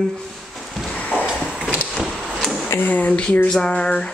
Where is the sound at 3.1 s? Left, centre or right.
Left.